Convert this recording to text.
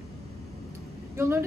You'll notice